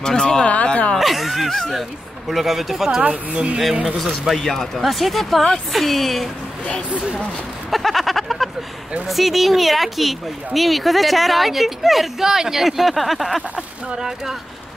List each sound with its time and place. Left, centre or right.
0.0 s speech: centre
0.4 s a sound: left
0.9 s a sound: centre
1.7 s speech: centre
3.0 s speech: right
4.3 s speech: centre
7.7 s a sound: centre
9.0 s speech: centre
13.9 s speech: centre